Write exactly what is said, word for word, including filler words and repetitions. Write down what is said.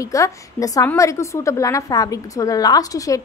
இந்த சம்மருக்கு சூட்டபிளான fabric. So last shade.